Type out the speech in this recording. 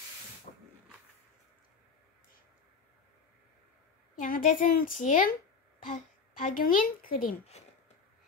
양재승 지음, 박용인 그림.